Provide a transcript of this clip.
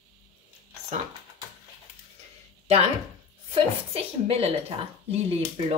So. Dann 50 Milliliter Lillet Blanc.